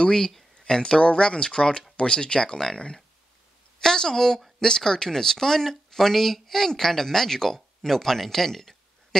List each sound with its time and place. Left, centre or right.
0.0 s speech: centre
3.8 s speech: centre